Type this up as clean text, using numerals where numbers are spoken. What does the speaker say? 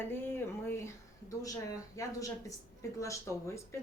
Я дуже підлаштовуюсь під.